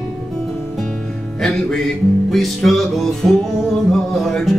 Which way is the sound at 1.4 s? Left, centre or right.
Centre.